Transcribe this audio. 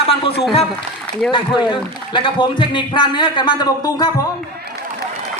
บ้านโกสูงครับ เยอะเกิน และกับผมเทคนิคพรานเนื้อกันบ้านตะบกตูมครับผม